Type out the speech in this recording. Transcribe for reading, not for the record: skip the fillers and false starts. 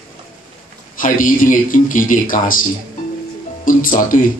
孩儿一定会谨记你的教示，阮绝对。